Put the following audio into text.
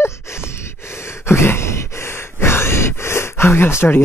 Okay. Oh, we gotta start again.